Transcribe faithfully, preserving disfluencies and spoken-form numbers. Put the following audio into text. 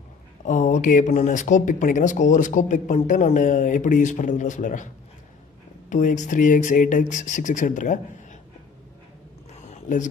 Okay, இப்போ நான் scope big பண்ணிக்கிறேன். ஸ்கோ ஒரு ஸ்கோப் பிக் பண்ணிட்டு நான் எப்படி யூஸ் பண்ணுறதுன்னு சொல்லிடுறேன். Two X, three X, eight X, six X எடுத்துருக்கேன். லெட்ஸ்.